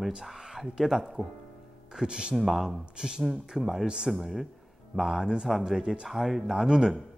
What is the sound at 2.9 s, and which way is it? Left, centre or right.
Speech, centre.